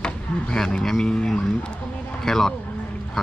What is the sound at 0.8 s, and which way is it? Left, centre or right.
Speech, centre.